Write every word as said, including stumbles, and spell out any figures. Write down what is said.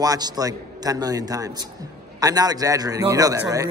Watched like ten million times. I'm not exaggerating. You know No, no, it's that, right? unreal.